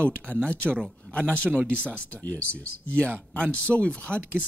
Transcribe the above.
a national disaster. Yes, yes. Yeah, and so we've had cases.